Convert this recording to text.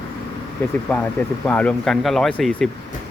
70 กว่า 70 กว่ารวมกันก็140